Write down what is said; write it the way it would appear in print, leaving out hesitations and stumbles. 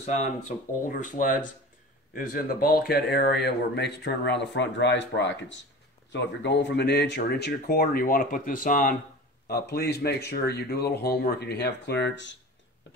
On some older sleds is in the bulkhead area where it makes a turn around the front drive sprockets. So if you're going from an inch or an inch and a quarter and you want to put this on, please make sure you do a little homework and you have clearance.